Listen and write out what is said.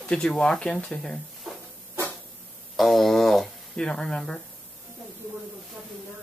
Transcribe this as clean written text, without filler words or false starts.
Did you walk into here? I don't know. You don't remember?